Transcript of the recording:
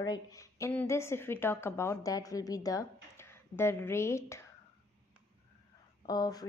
Alright, in this if we talk about, that will be the rate of